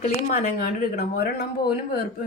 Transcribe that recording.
Clean മനങ്ങാണ്ട് എടുക്കണം. ഒരെണ്ണം പോലും വേർപ്പ്.